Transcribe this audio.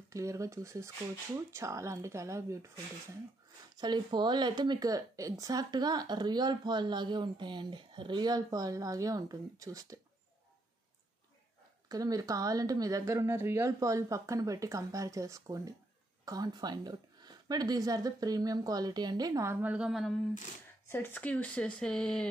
క్లియర్గా చూసేసుకోవచ్చు. చాలా అంటే చాలా బ్యూటిఫుల్ డిజైన్. అసలు ఈ పర్ల్ అయితే మీకు ఎగ్జాక్ట్గా రియల్ పర్ల్ లాగే ఉంటాయండి, రియల్ పర్ల్ లాగే ఉంటుంది చూస్తే కదా. మీరు కావాలంటే మీ దగ్గర ఉన్న రియల్ పర్ల్ పక్కన పెట్టి కంపేర్ చేసుకోండి, can't find out. But these are the premium quality అండి. నార్మల్గా మనం సెట్స్కి యూస్ చేసే.